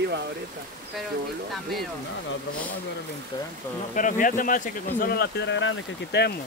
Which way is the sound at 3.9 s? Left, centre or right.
Left.